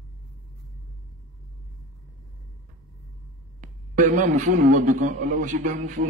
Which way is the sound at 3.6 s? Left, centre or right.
Right.